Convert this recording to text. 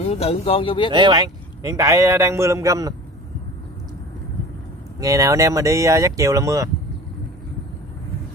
Tự con cho biết. Đây các bạn, hiện tại đang mưa lâm gâm nè. Ngày nào anh em mà đi dắt chiều là mưa.